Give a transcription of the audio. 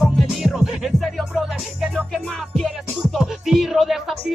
Con el hirro. En serio, brother, ¿qué es lo que más quieres, puto? Tirro, desafío.